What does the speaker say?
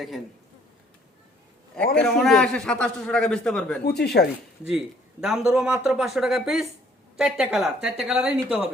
দেখেন, একেবারে অনায়াসে 700-800 টাকা বেচতে পারবেন। কুচি শাড়ি। জি, দাম ধরবো মাত্র 500 টাকা পিস। চারটা কালার, চারটা কালারই নিতে হবে।